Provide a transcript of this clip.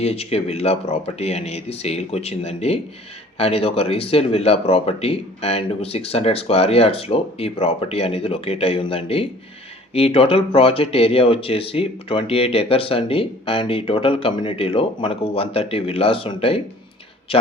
BHK villa property అనేది సేల్కి వచ్చిందండి. అండ్ ఇది ఒక resale villa property and 600 square యార్డ్స్లో ఈ ప్రాపర్టీ అనేది లొకేట్ అయి ఉందండి. ఈ total project area వచ్చేసి 28 ఎకర్స్ అండి. అండ్ ఈ టోటల్ కమ్యూనిటీలో మనకు 130 విల్లాస్ ఉంటాయి.